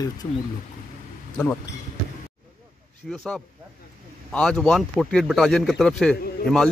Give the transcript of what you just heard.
হচ্ছে মূল লক্ষ্য। धन्यवाद। सीओ साहब, आज 148 बटालियन की तरफ से हिमालय।